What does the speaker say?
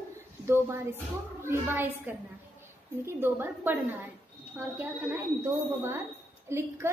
दो बार इसको रिवाइज करना है, यानी कि दो बार पढ़ना है। और क्या करना है, दो बार लिखकर।